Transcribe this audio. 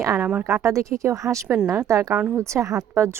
আর আমার কাটা দেখে কেউ হাসবেন না, তার কারণ হচ্ছে হাত পা।